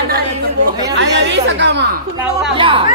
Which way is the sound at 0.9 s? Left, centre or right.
Right.